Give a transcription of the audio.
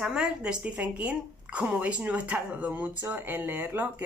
Summer de Stephen King, como veis no he tardado mucho en leerlo, que